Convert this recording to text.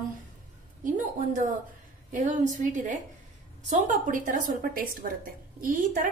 ಇನ್ನೂ ಒಂದು ಏನೋ ಒಂದು ಸ್ವೀಟ್ ಇದೆ, ಸೋಂಪಾ ಪುಡಿ ತರ ಸ್ವಲ್ಪ ಟೇಸ್ಟ್ ಬರುತ್ತೆ. ಈ ತರ.